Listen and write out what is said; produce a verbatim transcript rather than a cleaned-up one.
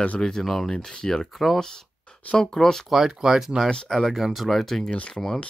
Has written on it here Cross. So Cross, quite quite nice, elegant writing instruments.